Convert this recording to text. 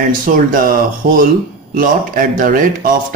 And sold the whole lot at the rate of